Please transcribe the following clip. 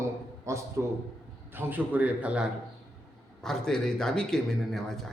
অস্ত্র ধ্বংস করে ফেলার ভারতের এই দাবিকে মেনে নেওয়া যায়।